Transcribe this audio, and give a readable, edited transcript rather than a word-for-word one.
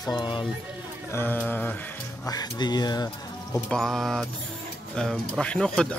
أطفال، أحذية، قبعات. راح ناخذ.